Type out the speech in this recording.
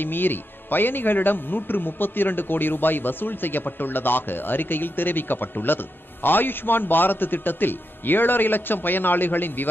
மீறி பயணிகளிடம் 132 கோடி ரூபாய் வசூல் செய்யப்பட்டுள்ளதாக அறிக்கையில் தெரிவிக்கப்பட்டுள்ளது. ஆயுஷ்மான் பாரத் திட்டத்தில் 7.5 லட்சம் பயனாளிகளின்